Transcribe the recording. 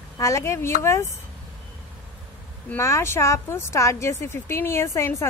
అలాగే వ్యూవర్స్, మా shop start చేసి 15 ఇయర్స్ అయిన.